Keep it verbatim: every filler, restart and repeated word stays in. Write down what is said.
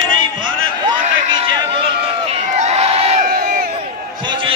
नहीं, भारत माता की जय बोल करके। सोचो।